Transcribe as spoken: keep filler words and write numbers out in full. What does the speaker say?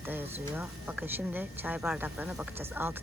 Da yazıyor. Bakın şimdi çay bardaklarına bakacağız. altı.